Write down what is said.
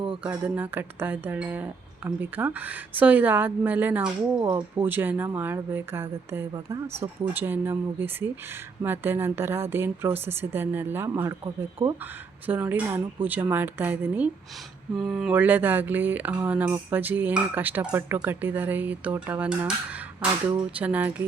ಅದನ್ನು ಕಟ್ತಾ ಇದ್ದಾಳೆ ಅಂಬಿಕಾ. ಸೊ ಇದಾದಮೇಲೆ ನಾವು ಪೂಜೆಯನ್ನು ಮಾಡಬೇಕಾಗತ್ತೆ ಇವಾಗ. ಸೊ ಪೂಜೆಯನ್ನು ಮುಗಿಸಿ ಮತ್ತು ನಂತರ ಅದೇನು ಪ್ರೋಸೆಸ್ ಇದನ್ನೆಲ್ಲ ಮಾಡ್ಕೋಬೇಕು. ಸೊ ನೋಡಿ, ನಾನು ಪೂಜೆ ಮಾಡ್ತಾಯಿದ್ದೀನಿ. ಒಳ್ಳೆಯದಾಗಲಿ, ನಮ್ಮಪ್ಪಾಜಿ ಏನು ಕಷ್ಟಪಟ್ಟು ಕಟ್ಟಿದ್ದಾರೆ ಈ ತೋಟವನ್ನು, ಅದು ಚೆನ್ನಾಗಿ.